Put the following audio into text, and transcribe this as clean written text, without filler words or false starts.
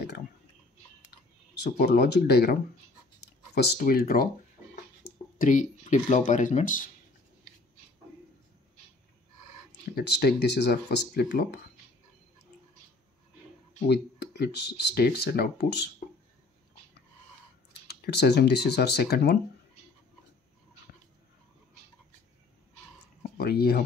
Diagram. So for logic diagram, first we'll draw three flip-flop arrangements. Let's take this as our first flip-flop with its states and outputs. Let's assume this is our second one, और ये हम।